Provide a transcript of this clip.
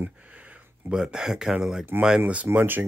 But kind of like mindless munching.